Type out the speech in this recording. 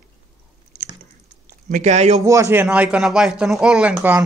Mikä ei ole vuosien aikana vaihtanut ollenkaan.